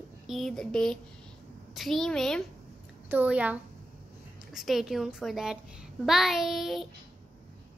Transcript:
Eid day 3 में। तो yeah, stay tuned for that. Bye.